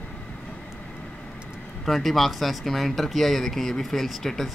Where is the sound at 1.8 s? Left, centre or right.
Centre.